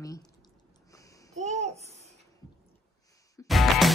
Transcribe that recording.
This.